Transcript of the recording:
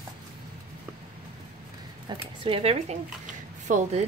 Okay, so we have everything folded.